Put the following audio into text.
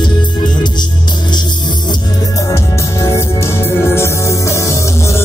להרגיש.